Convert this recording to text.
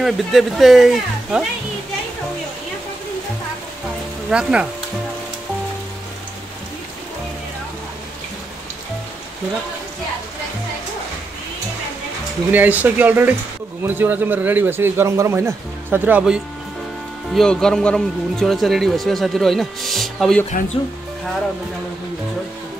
बित्दै बित्दै राख्न। घुग्नी आइसक्यो अलरेडी। घुग्नी चिउरा चाहिँ मेरो रेडी भइसक्यो गरम गरम होइन साथीहरू। अब यो गरम गरम घुग्नी चिउरा चाहिँ रेडी भइसक्यो साथीहरू होइन। अब यो खान्छु, खाएर अन्त त्यहाँबाट हेर्छु है।